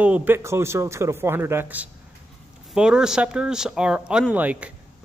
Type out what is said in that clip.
A little bit closer, let's go to 400x. Photoreceptors are unlike